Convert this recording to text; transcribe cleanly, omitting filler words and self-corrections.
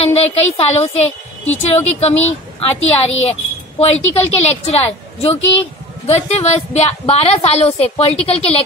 अंदर कई सालों से टीचरों की कमी आती आ रही है। पॉलिटिकल के लेक्चरर जो कि गत वर्ष 12 सालों से पॉलिटिकल के।